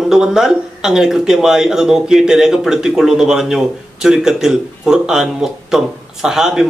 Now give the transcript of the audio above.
കൊണ്ടുവന്നാൽ അങ്ങനെ കൃത്യമായി അത് നോക്കിയിട്ട് രേഖപ്പെടുത്തിക്കൊള്ളൂ എന്ന് പറഞ്ഞു. ചുരുക്കത്തിൽ ഖുർആൻ മൊത്തം സഹാബി.